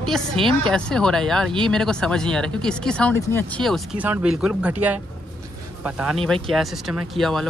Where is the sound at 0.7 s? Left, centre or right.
Centre.